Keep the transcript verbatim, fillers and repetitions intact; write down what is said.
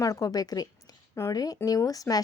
ಮಾಡ್ಕೋಬೇಕ್ರಿ. ನೋಡಿ, ನೀವು ಸ್ಮ್ಯಾಶ್.